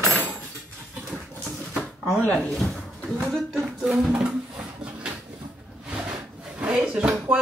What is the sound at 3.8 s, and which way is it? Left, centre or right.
Speech, centre.